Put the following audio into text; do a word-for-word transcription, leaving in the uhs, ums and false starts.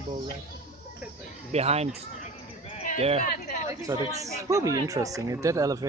Right behind there. So that's will be interesting. That elevator.